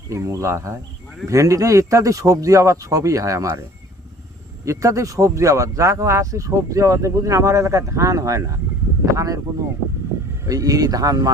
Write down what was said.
এই মূলা হয়, ভেন্ডি নেই ইত্যাদি সবজি আবাদ সবই হয় আমার। ইত্যাদি সবজি আবাদ যা আছে সবজি আবাদে বুঝলেন। আমার এলাকায় ধান হয় না, ধানের কোনো ওই ইরি ধান।